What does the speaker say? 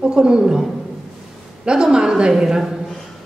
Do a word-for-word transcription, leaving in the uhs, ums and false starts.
o con un no. La domanda era: